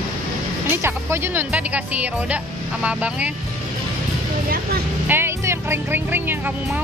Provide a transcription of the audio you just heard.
Ini cakep kok Jun, ntar dikasih roda sama abangnya. Roda apa? Itu yang kering-kering-kering yang kamu mau.